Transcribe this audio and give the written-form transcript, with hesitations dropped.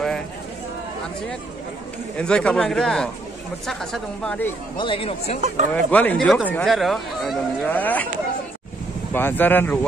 Enjoy ka·bo video-ko mo. Mikcha ka·sa dongba ade. Gualengjok. Oe, gualengjok. Dongja ro. Dongja. Bajaran ro·a.